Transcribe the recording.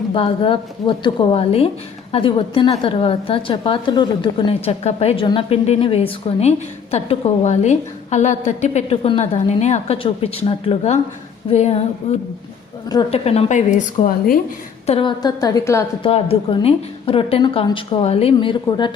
బాగా ఒత్తుకోవాలి. అది ఒత్తిన తర్వాత చపాతీలు రుద్దుకునే చెక్కపై జొన్న పిండిని వేసుకొని తట్టుకోవాలి. అలా తట్టి పెట్టుకున్న దానిని అక్క చూపించినట్లుగా రొట్టె పెనంపై వేసుకోవాలి. తర్వాత తడి క్లాత్తో అద్దుకొని రొట్టెను కాంచుకోవాలి. మీరు కూడా.